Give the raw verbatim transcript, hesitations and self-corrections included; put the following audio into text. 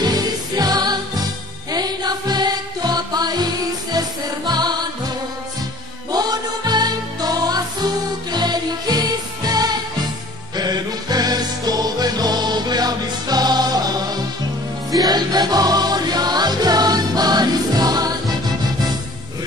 En un gesto de noble amistad, fiel memoria al gran mariscal.